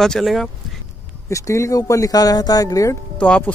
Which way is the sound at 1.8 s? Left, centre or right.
Left.